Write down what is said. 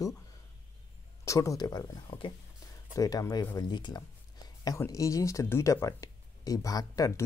ছোট হতে পারবে না। ওকে, তো এটা আমরা এভাবে লিখলাম। এখন এই জিনিসটা দুইটা পার্ট, এই ভাগটার দুই।